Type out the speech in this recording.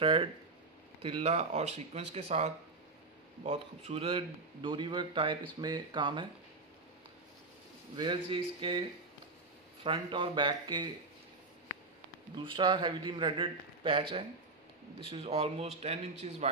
Thread, तिल्ला और sequence के साथ बहुत खूबसूरत डोरी वर्क टाइप इसमें काम है। वेयर्स ये इसके फ्रंट और बैक के दूसरा heavily embroidered patch है। This is almost 10 inches.